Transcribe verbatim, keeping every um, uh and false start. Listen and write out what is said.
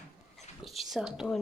iki saat.